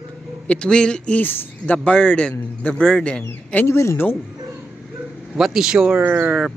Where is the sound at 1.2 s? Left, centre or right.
Left.